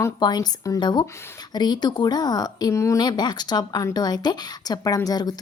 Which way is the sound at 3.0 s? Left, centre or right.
Left.